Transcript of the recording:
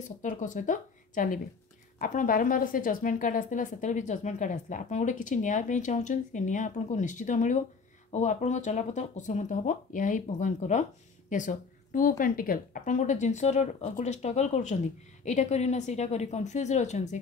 ସତର୍କ ସହିତ ଚାଲିବେ। ଆପଣ ବାରମ୍ବାର ସେ ଜଜମେଣ୍ଟ କାର୍ଡ଼ ଆସିଥିଲା, ସେତେବେଳେ ବି ଜଜମେଣ୍ଟ କାର୍ଡ଼ ଆସିଥିଲା। ଆପଣ ଗୋଟେ କିଛି ନ୍ୟାୟ ପାଇଁ ଚାହୁଁଛନ୍ତି, ସେ ନ୍ୟାୟ ଆପଣଙ୍କୁ ନିଶ୍ଚିତ ମିଳିବ ଆଉ ଆପଣଙ୍କ ଚଲାପଥ କୁସୁମିତ ହେବ। ଏହା ହିଁ ଭଗବାନଙ୍କର ଦେଶ। ଟୁ ପେଣ୍ଟିକାଲ, ଆପଣ ଗୋଟେ ଜିନିଷର ଗୋଟେ ଷ୍ଟ୍ରଗଲ୍ କରୁଛନ୍ତି, ଏଇଟା କରିବି ନା ସେଇଟା କରିବି, କନଫ୍ୟୁଜ୍ରେ ଅଛନ୍ତି। ସେ।